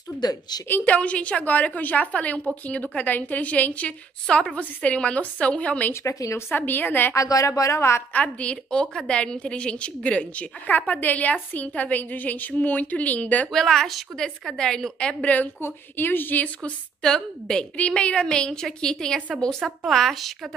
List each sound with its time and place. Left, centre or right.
0.7 s a woman's voice: left
6.0 s speech: left
6.5 s a woman's voice: left
7.2 s speech: left
8.1 s a woman's voice: left
13.5 s a woman's voice: centre; by 15.5 s left
15.6 s a woman's voice: left
17.0 s a woman's voice: centre